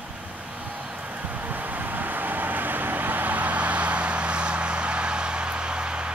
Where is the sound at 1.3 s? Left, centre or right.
Right.